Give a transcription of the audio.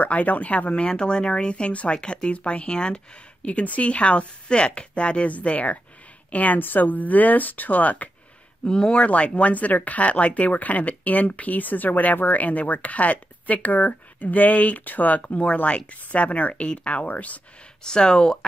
I don't have a mandoline or anything, so I cut these by hand. You can see how thick that is there. And so this took more like ones that are cut like they were kind of end pieces or whatever, and they were cut thicker. They took more like 7 or 8 hours. So